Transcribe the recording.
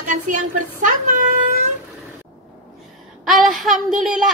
Makan siang bersama. Alhamdulillah.